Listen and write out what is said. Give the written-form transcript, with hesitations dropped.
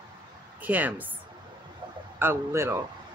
Kim's a little.